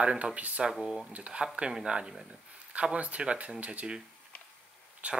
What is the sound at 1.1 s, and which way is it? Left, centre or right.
Speech, right.